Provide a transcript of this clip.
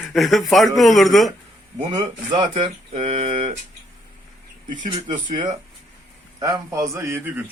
Farklı olurdu. Bunu zaten 2 litre suya en fazla 7 gün.